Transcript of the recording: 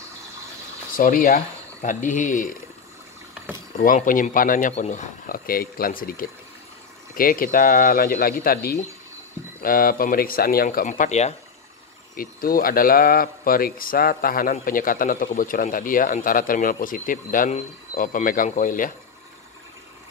Sorry ya, tadi ruang penyimpanannya penuh. Oke, iklan sedikit. Oke, kita lanjut lagi tadi pemeriksaan yang keempat ya. Itu adalah periksa tahanan penyekatan atau kebocoran tadi ya, antara terminal positif dan pemegang koil ya.